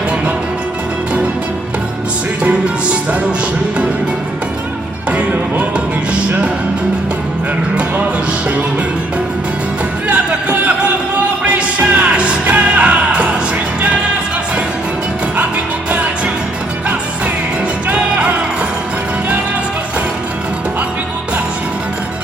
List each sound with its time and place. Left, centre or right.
2.4 s music: right
10.1 s music: right
15.9 s music: right